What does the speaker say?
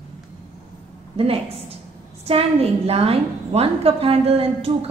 The next, standing line, 1 cup handle and 2 cup.